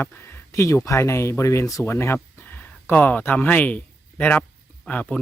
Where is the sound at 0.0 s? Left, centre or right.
Left.